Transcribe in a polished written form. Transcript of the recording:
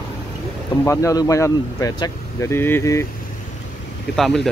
Tempatnya lumayan becek, jadi kita ambil dari.